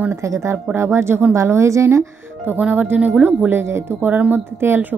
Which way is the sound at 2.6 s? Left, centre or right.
Right.